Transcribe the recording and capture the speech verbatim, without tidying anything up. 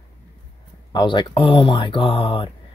I was like, oh my god.